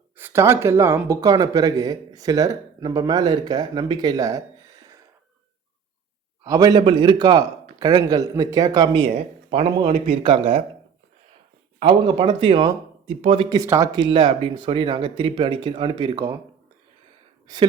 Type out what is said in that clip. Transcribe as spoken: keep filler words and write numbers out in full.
Stock எல்லாம் புக்கான பிறகு சிலர் நம்ம மேலே இருக்க நம்பிக்கையில் அவைலபிள் இருக்கா கிழங்கல்னு கேட்காமையே பணமும் அனுப்பியிருக்காங்க. அவங்க பணத்தையும் இப்போதைக்கு ஸ்டாக் இல்லை அப்படின்னு சொல்லி நாங்கள் திருப்பி அனுப்பி அனுப்பியிருக்கோம். சில.